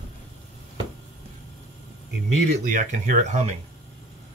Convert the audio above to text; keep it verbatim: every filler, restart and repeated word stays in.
Immediately I can hear it humming.